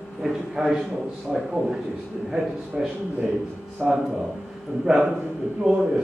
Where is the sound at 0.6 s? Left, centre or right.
Centre.